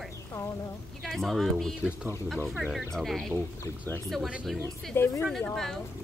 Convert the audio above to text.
I don't know. You guys will all be Mario was just talking about that, how they're both exactly the So one of you will same. They sit in the front of the really are. boat.